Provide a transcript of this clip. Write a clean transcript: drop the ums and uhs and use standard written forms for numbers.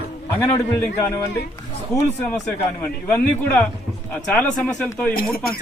Anganwadi building కానివ్వండి, school సమస్య కానివ్వండి, ఇవన్నీ కూడా చాలా సమస్యలతో ఈ మూడు.